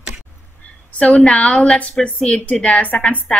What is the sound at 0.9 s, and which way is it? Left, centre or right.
A woman's voice, left.